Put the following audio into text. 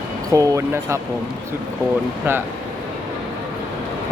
โคนนะครับผมชุดโคนพระ